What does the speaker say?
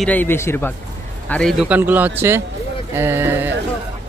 বেশিরভাগ। আর এই দোকানগুলো হচ্ছে।